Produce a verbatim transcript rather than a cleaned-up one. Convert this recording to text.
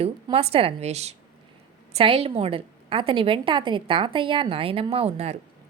Master Anvesh. Child model. అతని వెంట అతని తాతయ్య, నాయనమ్మ ఉన్నారు.